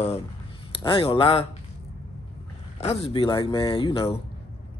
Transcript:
I ain't gonna lie. I just be like, man, you know.